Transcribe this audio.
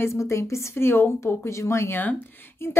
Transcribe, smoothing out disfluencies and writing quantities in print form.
Mesmo tempo esfriou um pouco de manhã. Então,